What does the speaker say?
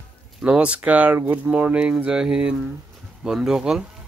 নমস্কাৰ, good morning, জয় হিন্দ বন্ধুসকল।